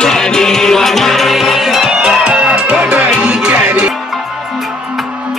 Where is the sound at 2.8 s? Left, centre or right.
Right.